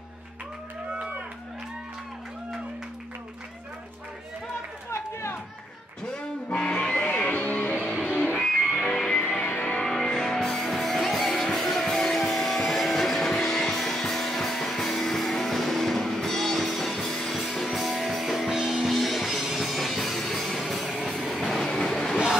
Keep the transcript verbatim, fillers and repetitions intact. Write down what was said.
Two.